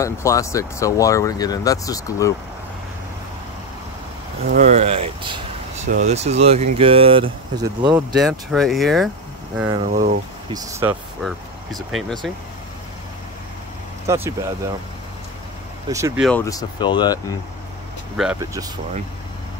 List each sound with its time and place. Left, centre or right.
0.0 s speech: centre
4.5 s speech: right
7.8 s speech: centre
9.6 s speech: centre
9.8 s speech: right
10.5 s speech: centre
14.0 s speech: centre
15.9 s speech: centre
16.3 s speech: centre
18.1 s speech: centre